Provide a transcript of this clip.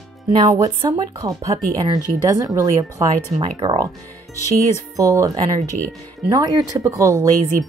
Now, what some would call puppy energy doesn't really apply to my girl. She is full of energy, not your typical lazy.